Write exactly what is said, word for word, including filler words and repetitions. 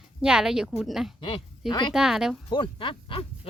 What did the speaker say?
อย่าแล้วอย่าขุดนะ นี่ ซื้อกระตาแล้ว พูนฮะฮะ